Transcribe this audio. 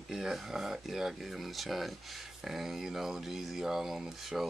Yeah, I get him the chain. And, you know, Jeezy all on the show.